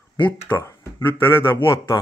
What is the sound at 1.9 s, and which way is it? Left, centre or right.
Speech, left.